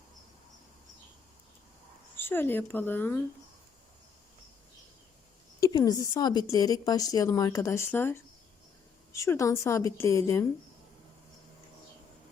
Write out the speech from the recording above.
Şöyle yapalım. İpimizi sabitleyerek başlayalım arkadaşlar. Şuradan sabitleyelim.